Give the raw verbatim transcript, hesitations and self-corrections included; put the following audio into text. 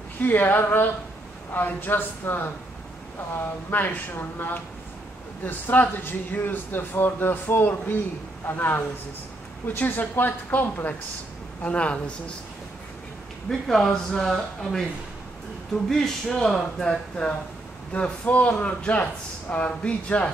Here, I just uh, uh, mention uh, the strategy used for the four B analysis, which is a quite complex analysis because, uh, I mean, to be sure that uh, the four jets are B jets.